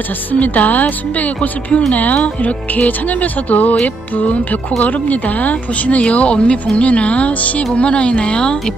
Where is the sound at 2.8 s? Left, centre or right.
Left.